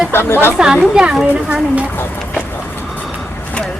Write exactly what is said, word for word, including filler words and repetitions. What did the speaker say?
ปลอดสารทุกอย่างเลยนะคะในเนี้ย เหมือน